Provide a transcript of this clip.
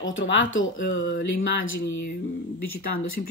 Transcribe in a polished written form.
Ho trovato le immagini digitando semplicemente.